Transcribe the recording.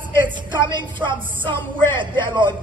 It's coming from somewhere, dear Lord.